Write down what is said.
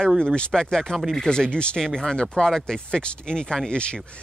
I really respect that company because they do stand behind their product. They fixed any kind of issue.